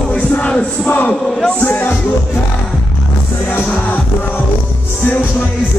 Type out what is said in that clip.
Always trying to smoke. Say I look high, I say I'm high, bro. Still blazing.